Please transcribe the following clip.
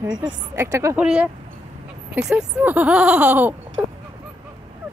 একটা করে পড়ে যায়, দেখছিস?